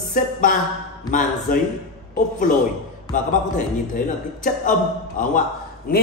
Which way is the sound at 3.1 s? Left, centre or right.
Left.